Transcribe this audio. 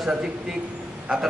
Satiktik akan.